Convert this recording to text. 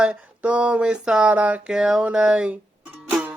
তুমি ছাড়া কেউ নেই।